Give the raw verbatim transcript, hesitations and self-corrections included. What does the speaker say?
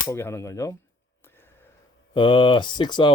소개하는 거죠. 어, six.